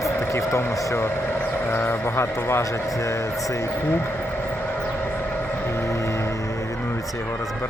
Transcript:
Такий в тому, що багато важить цей куб і лінуються його розбирати.